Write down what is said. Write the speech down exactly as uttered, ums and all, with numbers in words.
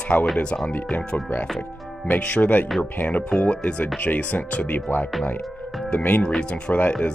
How it is on the infographic. Make sure that your Pandapool is adjacent to the Black Knight. The main reason for that is